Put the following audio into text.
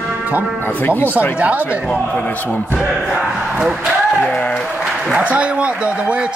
Tom I think he's taking looks like he's out of it. too long for this one. Oh. Yeah. I'll tell you what though, the way